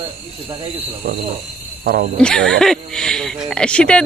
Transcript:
শীতের।